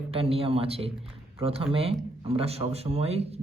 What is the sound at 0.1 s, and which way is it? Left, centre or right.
Speech, right.